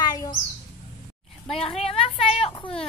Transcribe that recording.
Bayarilah sayokku.